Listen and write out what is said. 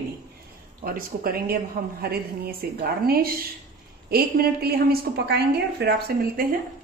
और इसको करेंगे अब हम हरे धनिए से गार्निश। 1 मिनट के लिए हम इसको पकाएंगे और फिर आपसे मिलते हैं।